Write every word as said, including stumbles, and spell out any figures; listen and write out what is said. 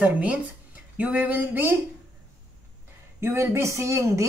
Means you will be you will be seeing the.